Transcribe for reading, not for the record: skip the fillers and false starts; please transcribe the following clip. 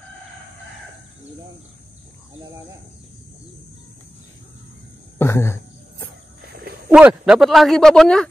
Woi, dapat lagi babonnya.